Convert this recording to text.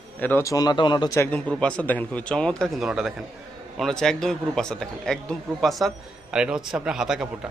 এটা হচ্ছে ওনাটা, ওনাটা হচ্ছে একদম পুরো পাঁচ হাত। দেখেন খুবই চমৎকার কিন্তু ওনাটা দেখেন, ওনাটা হচ্ছে একদমই পুরো পাঁচ হাত, দেখেন একদম পুরো পাঁচ হাত। আর এটা হচ্ছে আপনার হাতা কাপড়টা।